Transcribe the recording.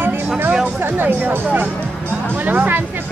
Dilim na. Saan na yung sunset? Walang sunset.